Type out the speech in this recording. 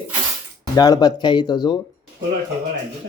દાળ ભાત ખાઈ તો જો. પલોઠી વળાઈ.